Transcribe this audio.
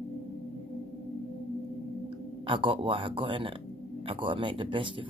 I got what I got in it. I got to make the best of